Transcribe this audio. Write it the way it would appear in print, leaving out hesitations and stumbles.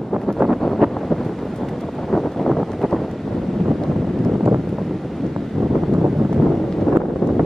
(no speech)